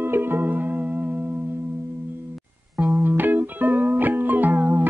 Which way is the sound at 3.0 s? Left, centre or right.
Right.